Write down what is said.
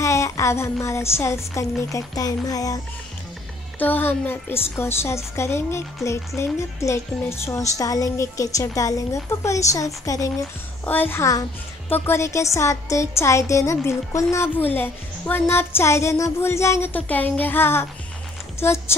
है। अब हमारा सर्व करने का टाइम आया, तो हम अब इसको सर्व करेंगे। प्लेट लेंगे, प्लेट में सॉस डालेंगे, केचप डालेंगे, पकौड़े सर्व करेंगे। और हाँ, पकौड़े के साथ चाय देना बिल्कुल ना भूलें, वरना आप चाय देना भूल जाएंगे तो कहेंगे हाँ हाँ तो अच्छा।